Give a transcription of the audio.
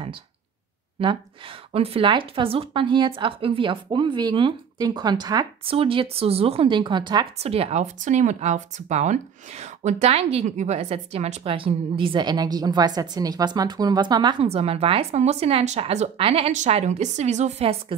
Ne? Und vielleicht versucht man hier jetzt auch irgendwie auf Umwegen den Kontakt zu dir zu suchen, den Kontakt zu dir aufzunehmen und aufzubauen. Und dein Gegenüber ersetzt dementsprechend diese Energie und weiß jetzt hier nicht, was man tun und was man machen soll. Man weiß, man muss hier eine Entscheidung, also eine Entscheidung ist sowieso festgesetzt.